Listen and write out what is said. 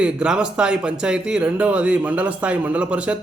గ్రామస్థాయి పంచాయతీ, రెండవది మండల స్థాయి మండల పరిషత్.